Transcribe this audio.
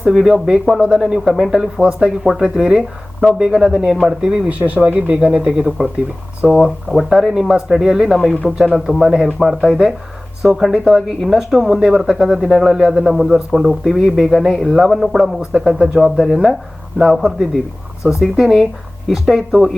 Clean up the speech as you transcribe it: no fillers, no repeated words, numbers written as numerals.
Video ಬೇಕು ಅನ್ನೋದನ್ನು ನೀವು ಕಮೆಂಟಲ್ಲಿ ಫಸ್ಟಾಗಿ ಕೊಟ್ಟರೆ ತಿಳಿರಿ. ನಾವು ಬೇಗನೆ ಅದನ್ನು ಏನು ಮಾಡ್ತೀವಿ, ವಿಶೇಷವಾಗಿ ಬೇಗನೆ ತೆಗೆದುಕೊಳ್ತೀವಿ. ಸೊ ಒಟ್ಟಾರೆ ನಿಮ್ಮ ಸ್ಟಡಿಯಲ್ಲಿ ನಮ್ಮ ಯೂಟ್ಯೂಬ್ ಚಾನಲ್ ತುಂಬಾ ಹೆಲ್ಪ್ ಮಾಡ್ತಾ ಇದೆ. ಸೊ ಖಂಡಿತವಾಗಿ ಇನ್ನಷ್ಟು ಮುಂದೆ ಬರ್ತಕ್ಕಂಥ ದಿನಗಳಲ್ಲಿ ಅದನ್ನು ಮುಂದುವರಿಸ್ಕೊಂಡು ಹೋಗ್ತೀವಿ. ಬೇಗನೆ ಎಲ್ಲವನ್ನು ಕೂಡ ಮುಗಿಸ್ತಕ್ಕಂಥ ಜವಾಬ್ದಾರಿಯನ್ನು ನಾವು ಹೊರೆದಿದ್ದೀವಿ. ಸೊ ಸಿಗ್ತೀನಿ. ಇಷ್ಟೇ ಇತ್ತು.